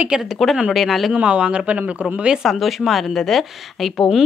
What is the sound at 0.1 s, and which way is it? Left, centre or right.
Speech, centre.